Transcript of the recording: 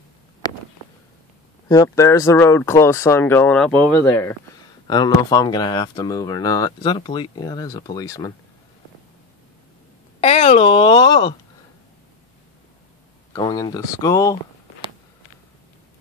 Yep, there's the road closed sign going up over there. I don't know if I'm gonna have to move or not. Is that a police? Yeah, that is a policeman. Hello! Going into school.